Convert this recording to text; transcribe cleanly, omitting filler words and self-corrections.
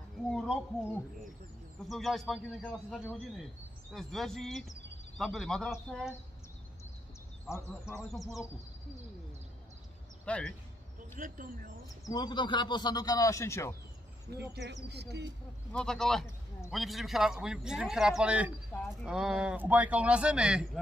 Půl roku. To jsme udělali spanky tenkrát asi za 2 hodiny. To je z dveří, tam byly madrace a chrápali jsme půl roku. To je, viď? Půl roku tam chrápal Sandokan a Šenčel. No tak ale oni předtím chrápali u Bajkalu na zemi.